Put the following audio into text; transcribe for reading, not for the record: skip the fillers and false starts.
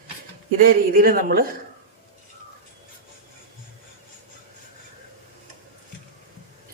ഇതേ രീതിയിൽ നമ്മൾ.